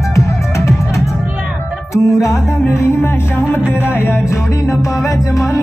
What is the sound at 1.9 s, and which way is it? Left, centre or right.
Music, left.